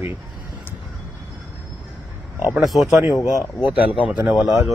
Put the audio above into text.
आपने सोचा नहीं होगा वो तहलका मचने वाला है जो।